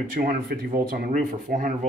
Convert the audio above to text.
250 volts on the roof or 400 volts.